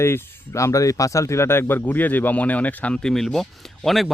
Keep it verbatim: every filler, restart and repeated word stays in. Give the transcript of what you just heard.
এই আমরা এই পাঁচাল টিলাটা একবার ঘুরিয়ে যাই বা মনে অনেক শান্তি মিলবো, অনেক।